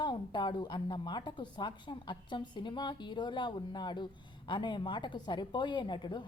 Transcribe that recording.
ఉంటాడు అన్న మాటకు సాక్ష్యం అచ్చం సినిమా హీరోలా ఉన్నాడు అనే మాటకు సరిపోయే నటుడు.